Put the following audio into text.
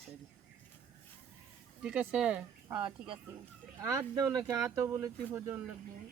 ঠিক আছে? হ্যাঁ, ঠিক আছে। হাত দাও নাকি, হাতও বলে টিপো দেওয়ান লাগবো।